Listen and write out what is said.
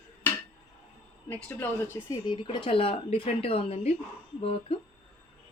Next blouse వచ్చేసి ఇది. ఇది కూడా చాలా డిఫరెంట్గా ఉందండి వర్క్.